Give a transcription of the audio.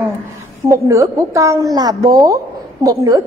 Một nửa của con là bố, một nửa.